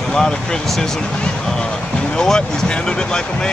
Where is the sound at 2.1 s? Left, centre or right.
Centre.